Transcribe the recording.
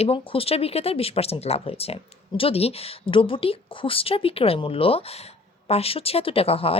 এবং খুচরা বিক্রেতার 20% লাভ হয়েছে। যদি দ্রব্যটি খুচরা বিক্রয় মূল্য 576 টাকা হয়।